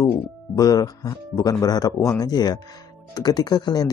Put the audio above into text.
Bukan berharap uang aja ya. Ketika kalian